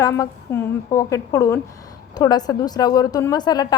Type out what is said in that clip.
मग पॉकेट फोडून थोडासा दुसरा वरतून मसाला.